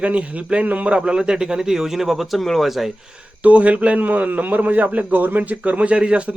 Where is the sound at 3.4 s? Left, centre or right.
Right.